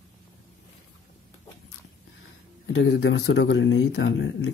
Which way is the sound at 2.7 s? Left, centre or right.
Left.